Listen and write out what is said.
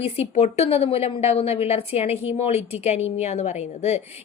പൊട്ടുന്നത് മൂലം ഉണ്ടാകുന്ന വിളർച്ചയാണ് haemolytic anaemia എന്ന് പറയുന്നത്.